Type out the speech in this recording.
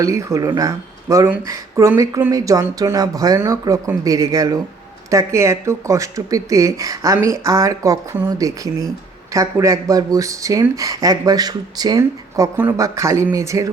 হলো না, বরং ক্রমে ক্রমে যন্ত্রণা ভয়ানক রকম বেড়ে গেল। তাকে এত কষ্ট পেতে আমি আর কখনো দেখিনি। ঠাকুর একবার বসছেন, একবার শুচ্ছেন, কখনো বা খালি মেঝের।